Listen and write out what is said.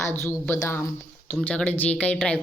काजू, बदाम, तुमच्याकडे जे काही ड्राय.